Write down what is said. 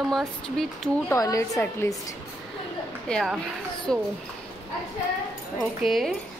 Must be two toilets at least. Yeah, so okay.